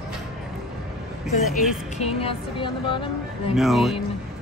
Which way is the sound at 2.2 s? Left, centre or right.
Centre.